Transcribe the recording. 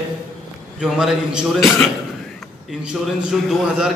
जो हमारा इंश्योरेंस है, इंश्योरेंस जो 2000।